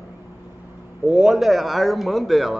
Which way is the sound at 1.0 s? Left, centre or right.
Centre.